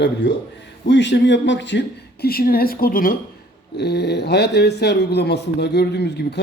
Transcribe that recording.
Biliyor. Bu işlemi yapmak için kişinin HES kodunu Hayat Eve Sığar uygulamasında gördüğümüz gibi.